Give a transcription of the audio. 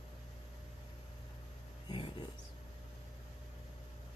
There it is.